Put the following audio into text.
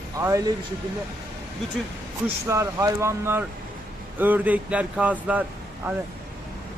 Aile bir şekilde bütün kuşlar, hayvanlar, ördekler, kazlar hani.